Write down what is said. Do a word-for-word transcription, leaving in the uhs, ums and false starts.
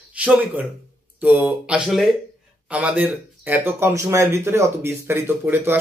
সমীকরণ। তো আসলে আমাদের এত কম সময়ের ভিতরে অত বিস্তারিত পড়ে তো।